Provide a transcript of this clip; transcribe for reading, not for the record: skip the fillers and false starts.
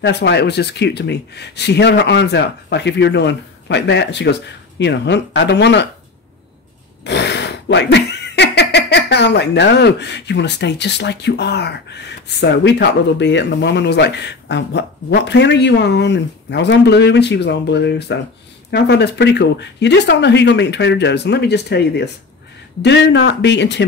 That's why it was just cute to me. She held her arms out like if you're doing like that. And she goes, you know, I don't want to like that. I'm like, no, you want to stay just like you are. So we talked a little bit, and the woman was like, what plan are you on? And I was on blue, and she was on blue. So I thought that's pretty cool. You just don't know who you're going to meet in Trader Joe's. And let me just tell you this. Do not be intimidated.